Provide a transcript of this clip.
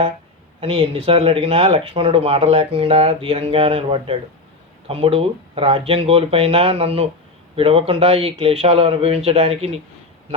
అని ఎన్నిసార్లు అడిగినా లక్ష్మణుడు మాట లేకుండా దీనంగా నిలబడ్డాడు. తమ్ముడు, రాజ్యం కోల్పోయినా నన్ను విడవకుండా ఈ క్లేశాలు అనుభవించడానికి.